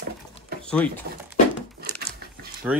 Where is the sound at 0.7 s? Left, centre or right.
Centre.